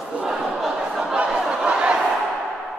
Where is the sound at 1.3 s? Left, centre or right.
Centre.